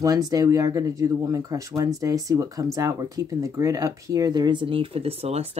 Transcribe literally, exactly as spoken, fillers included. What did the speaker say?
Wednesday, we are going to do the Woman Crush Wednesday, see what comes out. We're keeping the grid up here. There is a need for the Celeste.